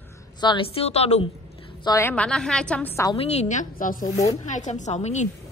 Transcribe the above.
Giò này siêu to đùng. Giò này em bán là 260.000 nhá. Giò số 4 260.000.